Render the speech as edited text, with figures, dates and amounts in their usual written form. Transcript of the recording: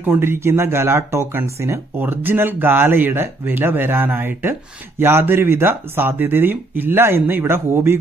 കൊണ്ടിരിക്കുന്ന ഗല ടോക്കൺസിന് ഒറിജിനൽ ഗാലയുടെ വില വരാനായിട്ട് യാതൊരുവിധ സാധ്യതയും ഇല്ല എന്ന് ഇവിടെ ഹോബി.